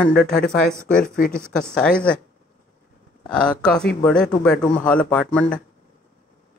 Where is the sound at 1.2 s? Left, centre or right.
Left.